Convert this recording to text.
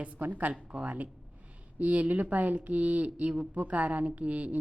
వేసుకొని కలుపుకోవాలి. ఈ ఎల్లుల్లిపాయలకి ఈ ఉప్పు కారానికి.